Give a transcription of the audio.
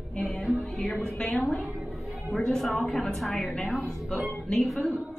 And here with family, we're just all kind of tired now, but need food.